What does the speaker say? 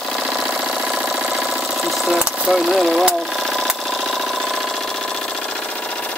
She's going really well.